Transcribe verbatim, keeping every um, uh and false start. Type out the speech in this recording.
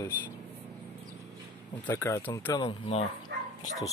Вот такая вот антенна на сто.